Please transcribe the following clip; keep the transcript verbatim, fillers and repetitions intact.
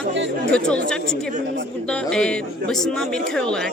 Kötü olacak çünkü hepimiz burada e, başından beri köy olarak.